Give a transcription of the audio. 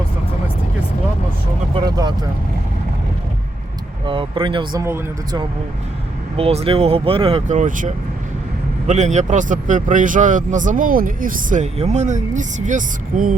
Це настільки складно, що не передати. Прийняв замовлення, до цього було з лівого берега. Коротше. Блін, я просто приїжджаю на замовлення і все. І у мене ні зв'язку.